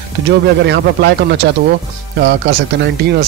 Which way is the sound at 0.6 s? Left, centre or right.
Right.